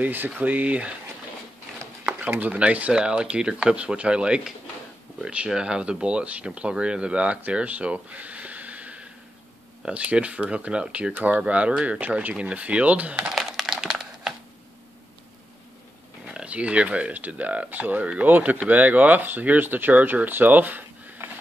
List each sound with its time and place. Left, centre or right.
0.0 s speech: right
2.0 s speech: right
13.3 s crumpling: centre
16.3 s speech: centre